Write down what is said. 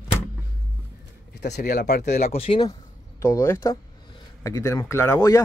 Esta sería la parte de la cocina, todo esta. Aquí tenemos claraboya.